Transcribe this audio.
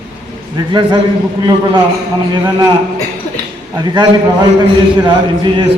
Regular service book లోపల మనం ఏదైనా అధికారిని ప్రభావితం చేసి ఎంట్రీ.